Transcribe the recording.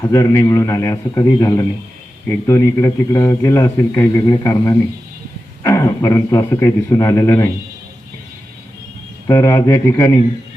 हजर नाही मिळून आले असं कधीही झालं नाही. एक दोन इकडं तिकडं गेलं असेल काही वेगळ्या कारणाने, परंतु असं काही दिसून आलेलं नाही. तर आज या ठिकाणी.